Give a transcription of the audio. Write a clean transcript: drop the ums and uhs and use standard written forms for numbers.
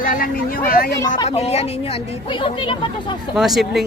Lang ninyo ha, yung mga pamilya ninyo andito. Uy, okay lang ba to sa Mga sibling.